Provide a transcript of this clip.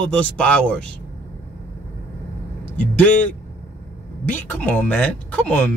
Those powers. You dig? Come on, man. Come on.